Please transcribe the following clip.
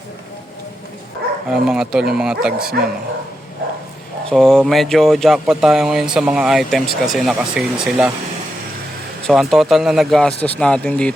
Ay, mga tol, yung mga tags niya, no. So medyo jackpot tayo ngayon sa mga items kasi naka-sale sila. So ang total na nagastos natin dito